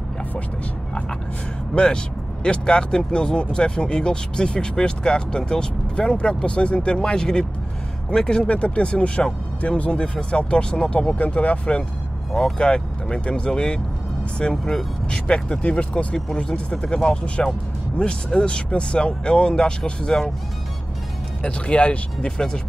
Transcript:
Já fostes. Mas este carro tem pneus uns F1 Eagle específicos para este carro, portanto eles tiveram preocupações em ter mais grip. Como é que a gente mete a potência no chão? Temos um diferencial Torsen autoblocante ali à frente. Ok, também temos ali sempre expectativas de conseguir pôr os 270 cavalos no chão. Mas a suspensão é onde acho que eles fizeram as reais diferenças.